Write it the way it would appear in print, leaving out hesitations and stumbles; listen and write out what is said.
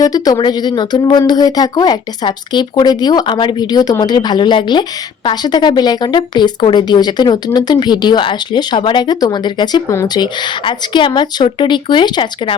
তোমরা যদি নতুন বন্ধু হয়ে থাকো, একটা সাবস্ক্রাইব করে দিও। আমার ভিডিও তোমাদের ভালো লাগলে পাশে থাকা বেল আইকনটা প্রেস করে দিও, যাতে নতুন নতুন ভিডিও আসলে সবার আগে তোমাদের কাছে পৌঁছয়। আজকে আমার ছোট্ট রিকোয়েস্ট, আজকের।